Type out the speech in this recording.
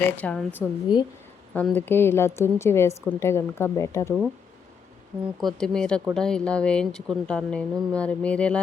Chance ఉంది. అందుకే ఇలా తుంచి వేసుకుంటే కనుక బెటరు. కొత్తిమీర కూడా ఇలా వేయించుకుంటాను నేను. మరి మీరు ఎలా?